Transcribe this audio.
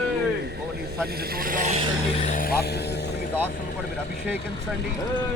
ఓ నీ సన్నిధి తోడుగా ఉంచండి. బాప్తిసం మీ దాసులను కూడా మీరు అభిషేకించండి.